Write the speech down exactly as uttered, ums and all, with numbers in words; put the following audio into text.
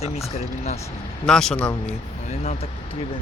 Ти мені скажи, він наш. Нащо нам він? Ну, він нам так потрібен.